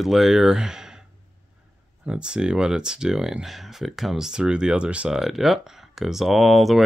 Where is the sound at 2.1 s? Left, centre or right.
Centre.